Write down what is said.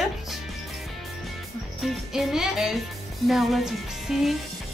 He's in it. Now let's see.